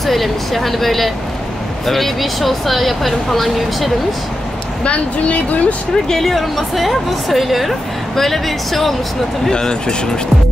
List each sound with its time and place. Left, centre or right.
0.0 s speech: centre
4.8 s speech: left
6.0 s speech: centre
9.5 s speech: centre